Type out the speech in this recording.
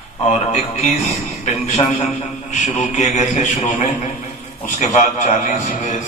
और 21 पेंशन शुरू किए गए थे शुरू में, उसके बाद 40 हुए।